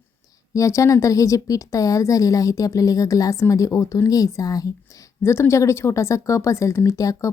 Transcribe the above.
याच्यानंतर हे जे पीठ तयार झालेलं आहे ते आपल्याला एका ग्लासमध्ये ओतून घ्यायचं आहे. जर तुमच्याकडे छोटासा कप असेल तुम्ही त्या कप.